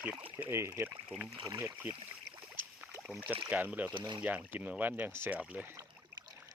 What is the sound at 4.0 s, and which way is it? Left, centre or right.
Speech, right.